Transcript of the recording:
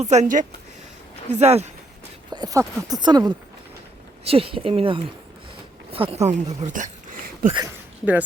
Sence? Güzel. Fatma tutsana bunu. Şey Emine Hanım. Fatma Hanım da burada. Bakın biraz.